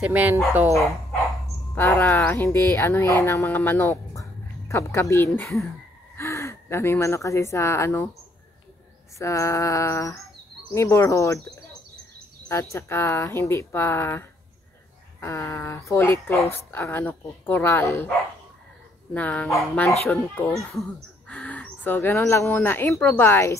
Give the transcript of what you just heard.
Semento para hindi anuhin ng mga manok, kabkabin. Daming manok kasi sa ano, sa neighborhood, at saka hindi pa fully closed ang ano ko, corral ng mansion ko. So ganun lang muna, improvise.